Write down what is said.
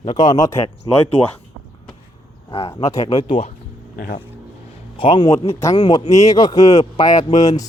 แล้วก็น็อตแท็ก100ตัว น็อตแท็ก100ตัว นะครับ ของหมดทั้งหมดนี้ก็คือ